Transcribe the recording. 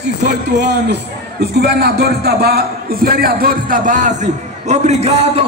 Esses 8 anos, os governadores da base, os vereadores da base, obrigado.